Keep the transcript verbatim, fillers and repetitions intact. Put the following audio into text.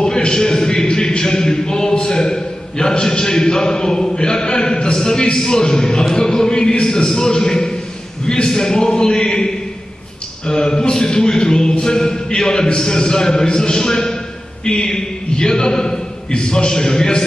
Pet, šest, dvije, tri, četiri ovce, jančiće i tako. Ja kažem da ste vi složni, ali kako vi niste složni, vi ste mogli e, pustiti ujutru ovce i one bi sve zajedno izašle i jedan iz vašega mjesta.